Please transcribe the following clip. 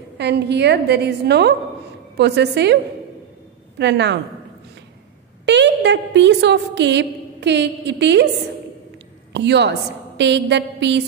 And here there is no possessive pronoun. Take that piece of cake, it is yours. Take that piece.